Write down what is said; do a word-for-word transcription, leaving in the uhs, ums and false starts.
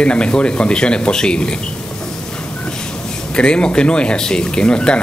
En las mejores condiciones posibles. Creemos que no es así, que no están.